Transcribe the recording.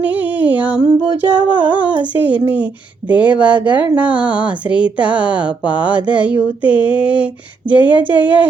అంబుజవాసిని దేవగణాశ్రిత పాదయుతే జయ జయ.